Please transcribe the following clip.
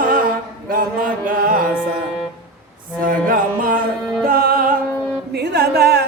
గ మ గ స స గ మ ద ని the the.